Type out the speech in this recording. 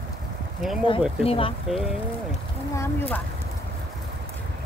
ยังบ่เบิด นี่วะ เออ งามอยู่ว่ะ